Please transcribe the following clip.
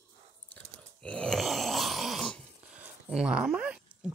Laat maar.